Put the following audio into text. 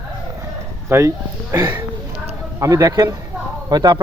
তাই আমি দেখেন হয়তো।